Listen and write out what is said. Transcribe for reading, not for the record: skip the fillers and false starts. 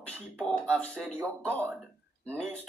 People have said your God needs